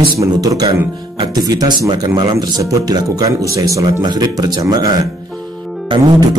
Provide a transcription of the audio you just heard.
Menuturkan, aktivitas makan malam tersebut dilakukan usai sholat maghrib berjamaah. Kami duduk.